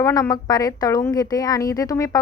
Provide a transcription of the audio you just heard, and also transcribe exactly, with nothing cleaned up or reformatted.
नमकपारे तळून घेते आणि इथे तुम्ही.